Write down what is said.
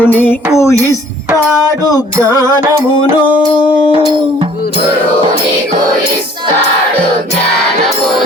నీకు ఇస్తాడు జ్ఞానమును.